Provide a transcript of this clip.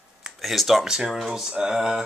Here's Dark Materials.